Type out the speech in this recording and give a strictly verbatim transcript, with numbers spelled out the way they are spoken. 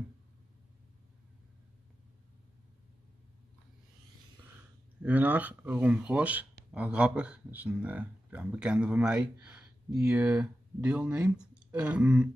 Winnaar Ron Gros, wel grappig, dat is een, uh, ja, een bekende van mij die uh, deelneemt. Um,